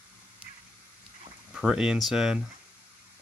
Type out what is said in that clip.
Pretty insane.